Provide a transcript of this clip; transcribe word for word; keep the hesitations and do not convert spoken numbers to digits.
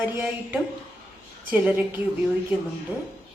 ായിട്ടും ചിലരൊക്കെ ഉപയോഗിക്കുന്നുണ്ട്.